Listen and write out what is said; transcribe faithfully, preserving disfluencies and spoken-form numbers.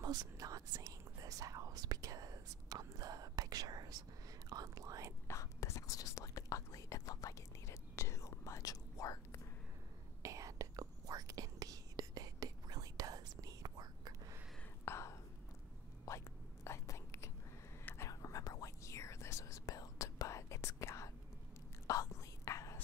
Almost not seeing this house because on the pictures online, uh, this house just looked ugly. It looked like it needed too much work. And work indeed. It, it really does need work. Um, like, I think, I don't remember what year this was built, but it's got ugly ass.